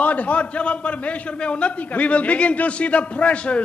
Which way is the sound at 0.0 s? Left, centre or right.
Left.